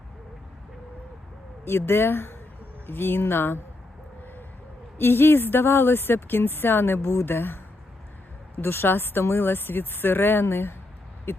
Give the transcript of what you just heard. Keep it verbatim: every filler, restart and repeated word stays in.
Іде війна, і їй, здавалося б, кінця не буде. Душа стомилась від сирени. І